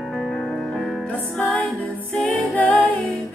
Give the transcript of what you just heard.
Dass meine Seele.